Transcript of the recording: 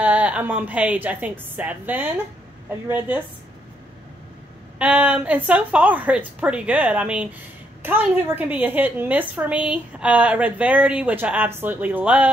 I'm on page, I think, 7. Have you read this? And so far, it's pretty good. I mean, Colleen Hoover can be a hit and miss for me. I read Verity, which I absolutely love.